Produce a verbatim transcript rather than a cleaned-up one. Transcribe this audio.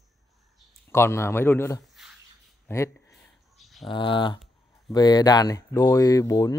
Còn mấy đôi nữa thôi. Hết. À, về đàn này, đôi bốn.